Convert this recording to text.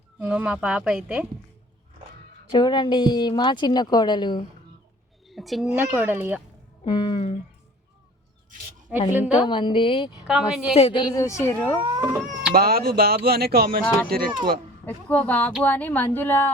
ఇంకో మా పాప అయితే. చూడండి మా చిన్న కోడలు. చిన్న కోడలు ఇక. ఎంతో మంది మస్తు ఎదురు చూసిర్రు. బాబు బాబు అనే కామెంట్స్ పెట్టారు ఎక్కువ. ఎక్కువ బాబు అని మంజుల.